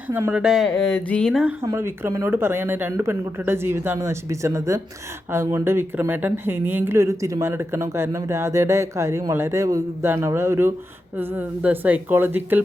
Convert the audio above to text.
നമ്മളുടെ ജീന നമ്മൾ വിക്രമിനോട് പറയാണ്, രണ്ട് പെൺകുട്ടിയുടെ ജീവിതമാണ് നശിപ്പിച്ചത്, അതുകൊണ്ട് വിക്രമേട്ടൻ ഇനിയെങ്കിലും ഒരു തീരുമാനം എടുക്കണം. കാരണം രാധയുടെ കാര്യം വളരെ ഇതാണ്, അവിടെ ഒരു സൈക്കോളജിക്കൽ.